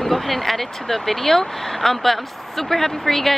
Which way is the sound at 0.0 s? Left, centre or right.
Centre.